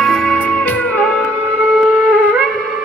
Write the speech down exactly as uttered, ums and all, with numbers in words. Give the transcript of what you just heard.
(no speech)